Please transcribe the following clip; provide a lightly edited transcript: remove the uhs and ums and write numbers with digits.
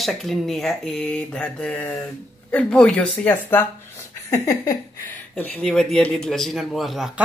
الشكل النهائي هذا البويوس ياستا الحليوه ديالي د العجينة المورقه.